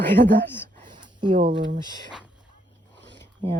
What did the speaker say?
O kadar iyi olurmuş.